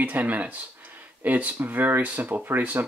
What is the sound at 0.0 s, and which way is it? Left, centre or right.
Speech, right.